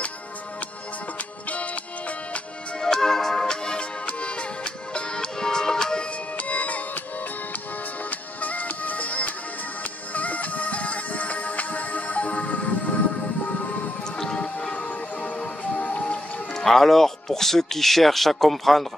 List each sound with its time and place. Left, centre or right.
2.8 s music: centre
4.0 s music: left
6.3 s music: left
8.4 s music: left
14.3 s music: left
16.5 s speech: centre